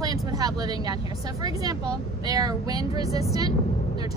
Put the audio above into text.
Plants would have living down here. So for example, they are wind resistant, they're